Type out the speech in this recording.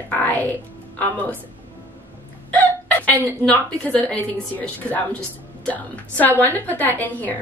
I almost, and not because of anything serious, because I'm just dumb. So I wanted to put that in here.